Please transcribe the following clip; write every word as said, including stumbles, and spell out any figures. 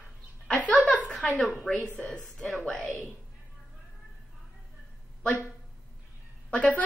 I feel like that's kind of racist in a way. Like, like I feel